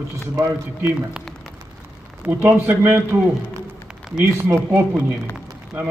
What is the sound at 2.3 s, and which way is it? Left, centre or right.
Speech, right.